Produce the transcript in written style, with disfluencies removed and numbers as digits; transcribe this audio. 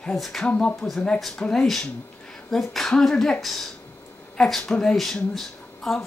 Has come up with an explanation that contradicts explanations of